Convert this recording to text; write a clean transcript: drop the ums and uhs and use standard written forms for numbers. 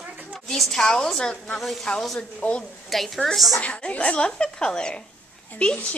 These towels are not really towels, they're old diapers. I love the color. Beachy.